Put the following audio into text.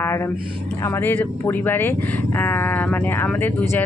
আর আমাদের পরিবারে মানে আমাদের দু।